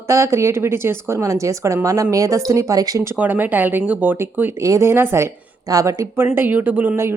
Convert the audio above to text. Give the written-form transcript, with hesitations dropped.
కొత్తగా క్రియేటివిటీ చేసుకొని మనం చేసుకోవడం, మన మేధస్సుని పరీక్షించుకోవడమే టైలరింగ్, బోటిక్ ఏదైనా సరే. కాబట్టి ఇప్పుడంటే యూట్యూబ్లు ఉన్న.